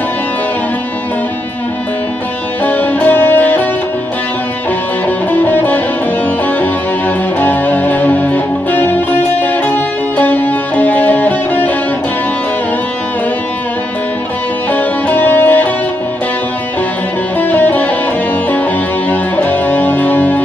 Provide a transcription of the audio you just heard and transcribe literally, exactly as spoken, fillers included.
(no speech)